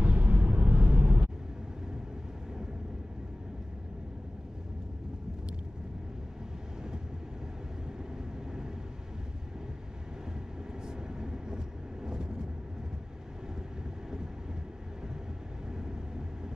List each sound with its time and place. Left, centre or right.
0.0 s vehicle: right
8.5 s vehicle: centre
10.9 s vehicle: centre
15.7 s vehicle: centre